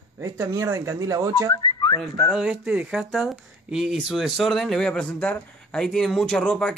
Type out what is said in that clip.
Esta mierda encandila bocha con el tarado este de Hashtag y su desorden. Le voy a presentar. Ahí tiene mucha ropa.